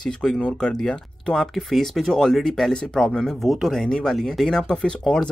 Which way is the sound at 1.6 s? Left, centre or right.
Centre.